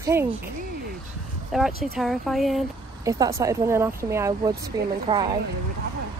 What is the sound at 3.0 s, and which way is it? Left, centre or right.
Speech, centre.